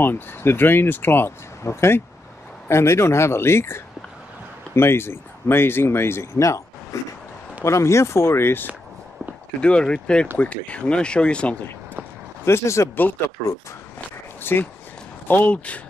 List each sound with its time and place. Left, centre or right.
0.0 s speech: left
1.6 s speech: left
6.4 s a sound: left
7.6 s speech: left
9.6 s speech: centre
12.4 s speech: left
14.4 s speech: left